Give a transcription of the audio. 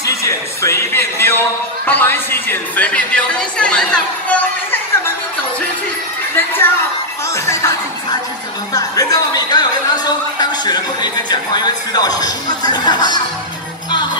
起捡，随便丢，帮忙一起捡，随便丢。等一下，园长，等一下，园长妈咪走出去，人家哦把我带到警察局怎么办？园长妈咪刚有跟他说，当选人不可以一直讲话，因为吃到屎。哦。